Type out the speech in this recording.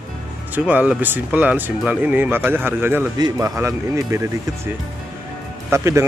Cuma lebih simpelan ini, makanya harganya lebih mahalan ini, beda dikit sih. Tapi dengan